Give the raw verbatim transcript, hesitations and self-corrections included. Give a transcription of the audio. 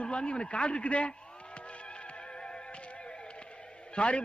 சொல்லுவாங்க, இவனுக்கு கால் இருக்குதே. சாரி.